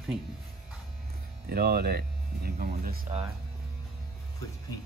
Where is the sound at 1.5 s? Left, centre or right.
Right.